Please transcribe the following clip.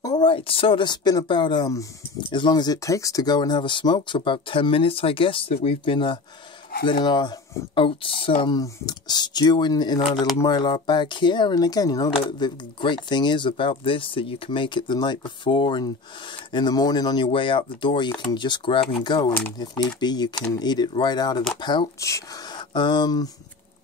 Alright, so that's been about as long as it takes to go and have a smoke. So about 10 minutes, I guess, that we've been letting our oats stew in our little Mylar bag here. And again, you know, the great thing is about this that you can make it the night before, and in the morning on your way out the door you can just grab and go, and if need be you can eat it right out of the pouch.